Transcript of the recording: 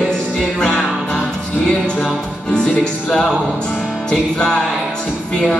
Twisting round our teardrop as it explodes. Take flight, take fear.